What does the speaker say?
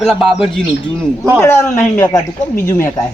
પેલા બાબરજીનું જૂનું. ઉંદરડાનું નહીં મેકાતું, કોક બીજું મેકાય.